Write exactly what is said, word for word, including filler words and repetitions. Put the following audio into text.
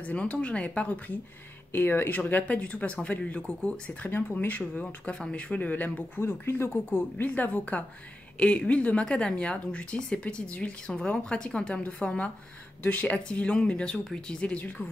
Faisait longtemps que je n'avais pas repris. Et, euh, et je regrette pas du tout parce qu'en fait l'huile de coco c'est très bien pour mes cheveux. En tout cas, enfin mes cheveux l'aiment beaucoup. Donc huile de coco, huile d'avocat et huile de macadamia. Donc j'utilise ces petites huiles qui sont vraiment pratiques en termes de format de chez Activilong. Mais bien sûr vous pouvez utiliser les huiles que vous